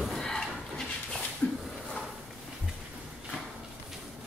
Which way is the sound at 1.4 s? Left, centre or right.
Left.